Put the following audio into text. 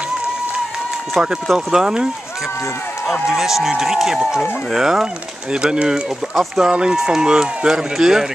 Hoe vaak heb je het al gedaan nu? Ik heb de Alpe d'Huez nu 3 keer beklommen. Ja, en je bent nu op de afdaling van de derde keer.